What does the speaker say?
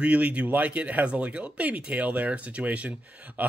Really do like it. It has a baby tail there situation.